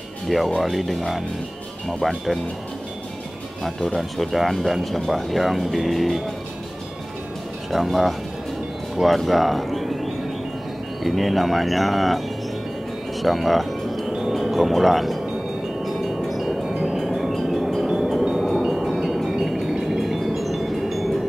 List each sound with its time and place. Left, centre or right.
0.6 s speech: centre
3.6 s speech: centre
7.7 s speech: centre
13.2 s music: centre
15.8 s ice cream truck: centre
16.6 s music: centre
17.3 s wind chime: centre
17.8 s a sound: centre
18.2 s vehicle: centre
18.6 s music: centre
18.9 s wind chime: centre
19.7 s a sound: centre
20.2 s wind chime: centre